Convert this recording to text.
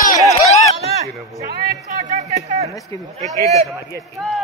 एक एक।